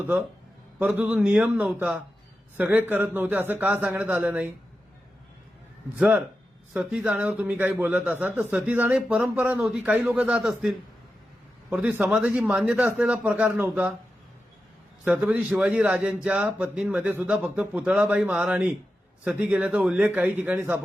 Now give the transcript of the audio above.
होतं, परंतु तो नियम नव्हता, सगळे करत नव्हते, असं का सांगण्यात आलं नाही? जर सती जाण्यावर तुम्ही काही बोलत असाल तर सती जाणे परंपरा नव्हती, काही लोक जात असतील, परंतु समाजाची मान्यता असलेला प्रकार नव्हता. छत्रपती शिवाजी राजांच्या पत्नींमध्ये सुद्धा फक्त पुतळाबाई महाराणी सती गेल्याचा उल्लेख काही ठिकाणी सापडतो.